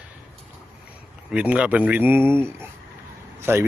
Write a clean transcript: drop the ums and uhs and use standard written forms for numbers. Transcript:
วินก็เป็นวิน ใส่